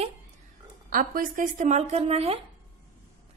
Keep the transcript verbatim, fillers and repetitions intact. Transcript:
आपको इसका इस्तेमाल करना है।